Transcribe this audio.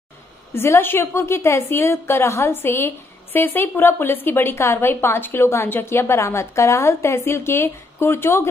जिला श्योपुर की तहसील कराहल से सेसईपुरा पुलिस की बड़ी कार्रवाई, 5 किलो गांजा किया बरामद। कराहल तहसील के कुरचो।